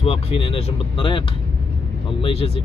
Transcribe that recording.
واقفين هنا جنب الطريق، الله يجازيكم.